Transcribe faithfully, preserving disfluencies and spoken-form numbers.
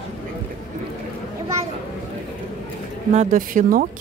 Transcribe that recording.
На Дофінок.